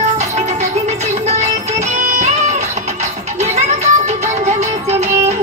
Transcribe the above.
చిందులేసినే ఎదను తాకి బంధమేసినే.